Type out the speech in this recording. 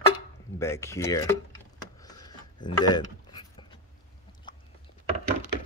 Back here, and then.